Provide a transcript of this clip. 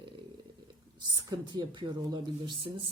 sıkıntı yapıyor olabilirsiniz.